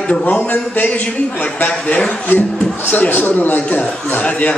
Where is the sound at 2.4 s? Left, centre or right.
Centre.